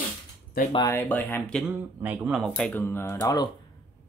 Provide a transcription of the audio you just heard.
Tới B29 này cũng là một cây cần đó luôn.